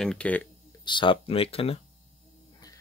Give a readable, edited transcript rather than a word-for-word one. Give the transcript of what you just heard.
که ثبت می‌کنه.